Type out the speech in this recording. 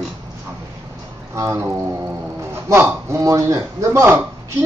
まあほんまにね。でまあ。